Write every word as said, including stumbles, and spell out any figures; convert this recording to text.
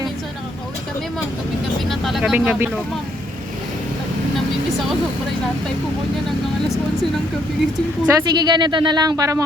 Minsan nakakauwi kami, ma'am. Gabi-gabi na talaga. Gabing-gabi. Ma'am. Ako, ma'am. Namimiss ako sobra. Inantay po ko niyan hanggang alas onse ng gabi. Gising po. So sige, ganito na lang para.